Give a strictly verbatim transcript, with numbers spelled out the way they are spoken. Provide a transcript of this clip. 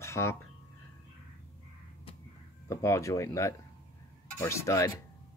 Pop the ball joint nut or stud.